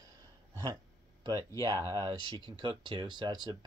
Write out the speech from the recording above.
But yeah, she can cook too, so that's a